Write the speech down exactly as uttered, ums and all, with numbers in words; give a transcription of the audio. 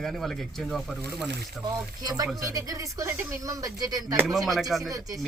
కానీ వాళ్ళకి exchange offer కూడా మనం ఇస్తాం. ఓకే, బట్ మీ దగ్గర తీసుకోవాలంటే మినిమం బడ్జెట్ ఎంత? మినిమం మనకు వచ్చేసింది వచ్చేసింది.